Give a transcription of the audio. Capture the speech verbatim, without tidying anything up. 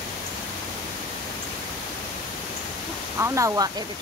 I don't know what they were.